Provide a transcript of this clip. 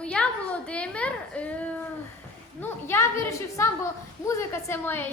Я Володимир. Ну, я вирішив сам, бо музика — це моє.